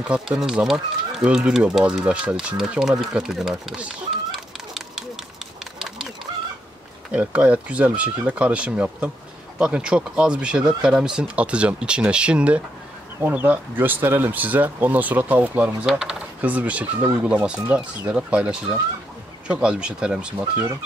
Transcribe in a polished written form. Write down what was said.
Kattığınız zaman öldürüyor bazı ilaçlar içindeki. Ona dikkat edin arkadaşlar. Evet, gayet güzel bir şekilde karışım yaptım. Bakın çok az bir şey de teramisin atacağım içine şimdi. Onu da gösterelim size. Ondan sonra tavuklarımıza hızlı bir şekilde uygulamasını da sizlere paylaşacağım. Çok az bir şey teramisin atıyorum.